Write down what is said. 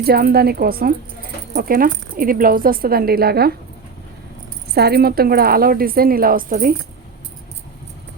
జామ్దాని కోసం, ఓకేనా? ఇది బ్లౌజ్ వస్తుందండి ఇలాగా. శారీ మొత్తం కూడా all over design ఇలా వస్తుంది.